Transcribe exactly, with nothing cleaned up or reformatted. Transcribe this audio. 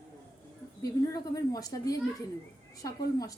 বিভিন্ন রকমের মশলা দিয়ে মেখে নেব। সকল মশলা।